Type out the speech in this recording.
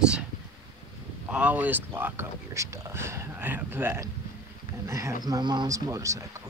Always lock up your stuff. I have that, and I have my mom's motorcycle.